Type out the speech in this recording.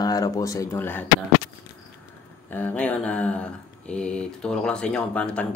Araw po sa inyong lahat na. Ngayon, ituturo ko lang sa inyo kung paano tanggalin.